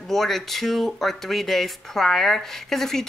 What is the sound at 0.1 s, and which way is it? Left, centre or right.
Speech, centre.